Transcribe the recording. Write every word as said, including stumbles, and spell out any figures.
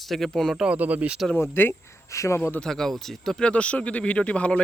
থেকে পনেরোটা অথবা বিশটার মধ্যেই সীমাবদ্ধ থাকা উচিত। তো প্রিয় দর্শক, যদি ভিডিওটি ভালো লাগে।